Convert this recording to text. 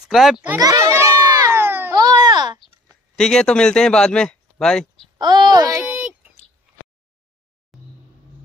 Subscribe. ठीक है, तो मिलते हैं बाद में, बाय।